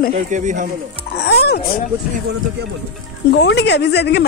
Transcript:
करके भी हम कुछ नहीं बोलो तो क्या बोलो? Gold ke ami.